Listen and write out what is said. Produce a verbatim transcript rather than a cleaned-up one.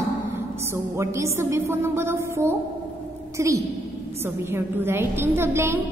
So what is the before number of four? three. So we have to write in the blank.